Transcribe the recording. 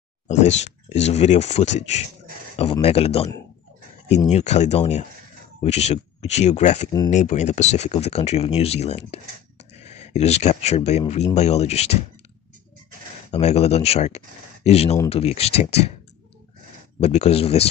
This is a video footage of a megalodon in New Caledonia, which is a geographic neighbor in the Pacific of the country of New Zealand. It was captured by a marine biologist. A megalodon shark is known to be extinct, but because of this